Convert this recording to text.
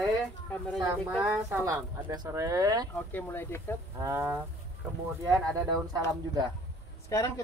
Sama salam, ada serai. Oke, mulai dekat. Kemudian ada daun salam juga. Sekarang.